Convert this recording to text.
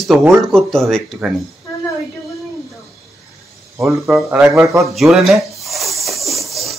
তো হোল্ড করতে হবে একটুখানি। না না, ওইটুকুনি তো। হোল্ড কর, আর একবার কর, জোরে নে।